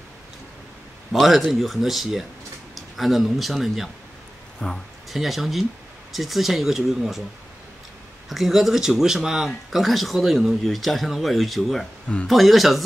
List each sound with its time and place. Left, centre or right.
1.1 s speech: centre
4.6 s speech: centre
5.1 s speech: centre
8.3 s speech: centre